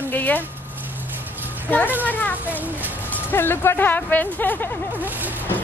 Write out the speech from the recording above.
गई है। Tell them what happened. Look what happened.